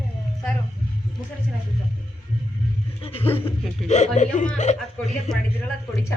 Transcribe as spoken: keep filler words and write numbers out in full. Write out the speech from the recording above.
Sir, ಮೊಸರು ಚೆನ್ನಾಗಿತ್ತು. ಅಯ್ಯಮ್ಮ, ಅದು ಕೊಡಿ, ಅದು ಮಾಡಿದಿರಲ್ಲ, ಅದು ಕೊಡಿ.